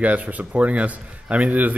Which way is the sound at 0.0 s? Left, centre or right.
Right.